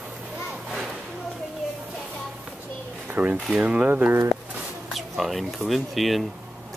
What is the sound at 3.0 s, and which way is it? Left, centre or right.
Speech, right.